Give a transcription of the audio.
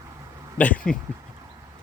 เต็ม